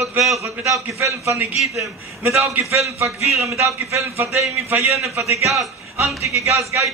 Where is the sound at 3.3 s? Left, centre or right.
Right.